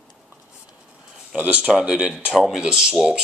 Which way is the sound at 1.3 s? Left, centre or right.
Right.